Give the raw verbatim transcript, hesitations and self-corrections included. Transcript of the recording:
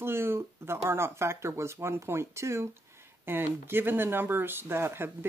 Flu, the R naught factor was one point two, and given the numbers that have been